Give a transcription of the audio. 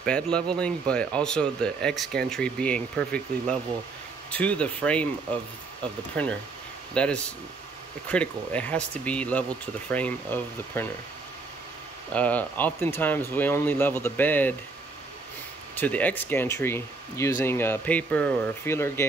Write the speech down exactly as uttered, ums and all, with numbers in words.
Bed leveling, but also the X gantry being perfectly level to the frame of, of the printer. That is critical. It has to be level to the frame of the printer. Uh, oftentimes we only level the bed to the X gantry using a paper or a feeler gauge.